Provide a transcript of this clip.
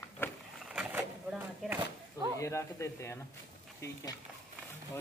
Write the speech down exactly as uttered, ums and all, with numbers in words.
बना के रख। तो ये रख देते हैं ना, ठीक है।